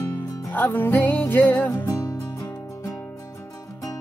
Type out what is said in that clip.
of an angel.